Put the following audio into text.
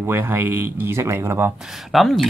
會係二式嚟㗎啦噃。嗱，咁而